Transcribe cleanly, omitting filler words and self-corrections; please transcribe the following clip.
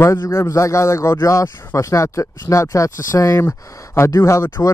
My Instagram is that guy that called Josh. My Snapchat's the same. I do have a Twitter.